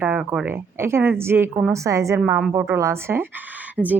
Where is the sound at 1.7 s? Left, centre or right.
Right.